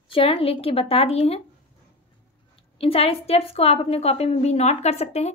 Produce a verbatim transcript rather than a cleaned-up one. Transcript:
चरण लिख के बता दिए हैं। इन सारे स्टेप्स को आप अपने कॉपी में भी नोट कर सकते हैं।